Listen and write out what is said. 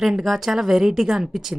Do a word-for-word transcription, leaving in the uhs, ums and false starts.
డిఫరెంట్గా, చాలా వెరైటీగా అనిపించింది.